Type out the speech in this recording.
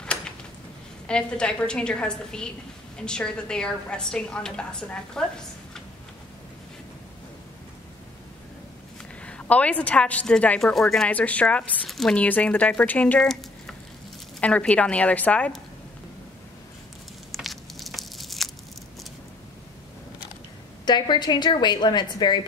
And if the diaper changer has the feet, ensure that they are resting on the bassinet clips. Always attach the diaper organizer straps when using the diaper changer and repeat on the other side. Diaper changer weight limits vary.